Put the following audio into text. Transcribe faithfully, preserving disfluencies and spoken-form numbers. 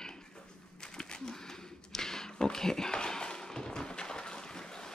Okay.